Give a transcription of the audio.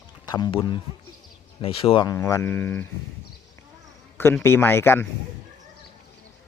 ทำบุญ ในช่วงวัน ขึ้นปีใหม่กัน